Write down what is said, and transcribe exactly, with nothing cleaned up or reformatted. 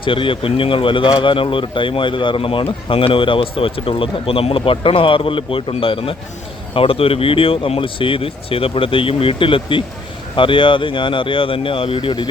ചെറിയ കുഞ്ഞുങ്ങൾ വലുതാകാനുള്ള ഒരു ടൈമായത് കാരണമാണ് അങ്ങനെ ഒരു അവസ്ഥ വെച്ചിട്ടുള്ളത്. അപ്പോൾ നമ്മൾ പട്ടണ ഹാർബറിൽ പോയിട്ടുണ്ടായിരുന്നു. അവിടുത്തെ ഒരു വീഡിയോ നമ്മൾ ചെയ്ത് ചെയ്തപ്പോഴത്തേക്കും വീട്ടിലെത്തി അറിയാതെ, ഞാൻ അറിയാതെ തന്നെ ആ വീഡിയോ ഡിലീറ്റ്.